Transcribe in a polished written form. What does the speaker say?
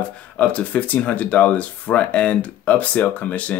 Up to $1,500 front end upsell commission.